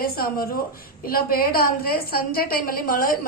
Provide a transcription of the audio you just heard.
ಸಾಂಬಾರು ಇಲ್ಲ ಬೇಡ ಅಂದರೆ ಸಂಜೆ ಟೈಮಲ್ಲಿ ಮಳೆ.